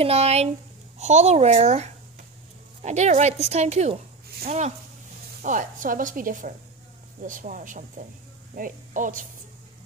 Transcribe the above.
9 Holo Rare. I did it right this time too. I don't know. Alright, so I must be different. This one or something. Maybe. Oh, it's.